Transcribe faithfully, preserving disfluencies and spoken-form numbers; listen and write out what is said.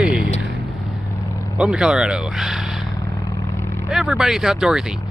Hey, welcome to Colorado. Everybody's out Dorothy.